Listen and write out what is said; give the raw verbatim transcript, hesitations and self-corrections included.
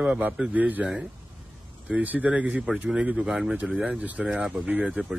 आप वापस देश जाएं तो इसी तरह किसी परचूने की दुकान में चले जाएं, जिस तरह आप अभी गए थे।